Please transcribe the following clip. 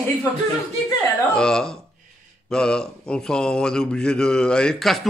Il faut toujours quitter alors. Voilà. Voilà. On est obligé de. Allez, casse-toi.